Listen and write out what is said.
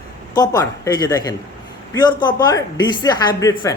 Copper, এই যে দেখেন, pure copper DC hybrid fan.